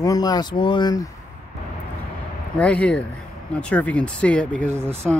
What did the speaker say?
One last one right here. Not sure if you can see it because of the sun.